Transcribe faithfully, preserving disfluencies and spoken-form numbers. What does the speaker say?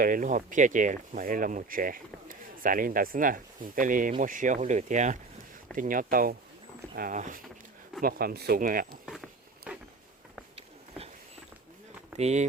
Lúc học phía chế mà là một trẻ xả lên ta xin à, tới li mua xíu hỗ trợ thì thì nhỏ tàu à muaความสูงเลยอ่ะ ที่.